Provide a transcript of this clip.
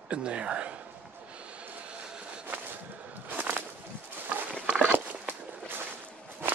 In there.